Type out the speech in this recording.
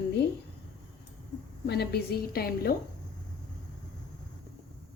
మన బిజీ టైంలో.